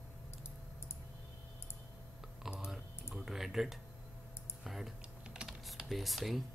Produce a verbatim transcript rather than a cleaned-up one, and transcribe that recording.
or go to edit, add spacing.